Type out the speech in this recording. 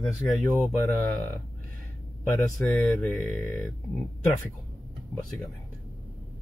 Decía yo, para hacer tráfico, básicamente.